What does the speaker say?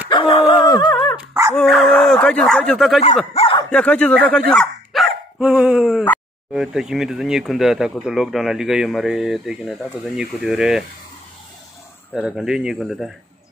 ཨོ། ག་ཅི་ག་ཅི་ད་ག་ཅི་ད། ཡ་ག་ཅི་ད་ག་ཅི། ད་ཞི་མི་དེ་ཚོ་གཉིད་ཁུག་འདུག་ད་ཁོ་ཚོ་ལོག་ཌའུན་ལ་ལས་ཀ་ཡོད་མ་རེད། དེ་བྱས་ན་ད་ཁོ་ཚོ་གཉིད་ཁུག་བསྡད་ཡོད་རེད། ད་ག་འདྲའི་གཉིད་ཁུག་འདུག་ད།